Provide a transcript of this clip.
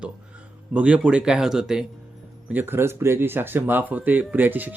बघूया पुढे काय होत होते. म्हणजे खरंच प्रियाची साक्ष माफ होते, प्रियाची शिक्षा.